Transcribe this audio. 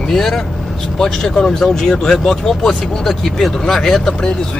Primeira, isso pode te economizar um dinheiro do reboque. Vamos pôr a segunda aqui, Pedro, na reta para eles verem.